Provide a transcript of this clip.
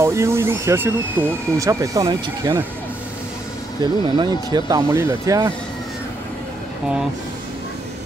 Ib lub ib lub khiav xwb, lub tus sab pem toj no yeej tsis khiav na. Ces lub ntawm no yeej khiav tas mus li lawm thiab.